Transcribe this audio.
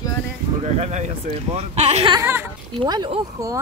Porque acá nadie hace deporte. Igual, ojo,